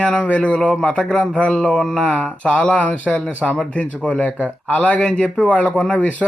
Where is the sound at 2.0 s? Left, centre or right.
Left.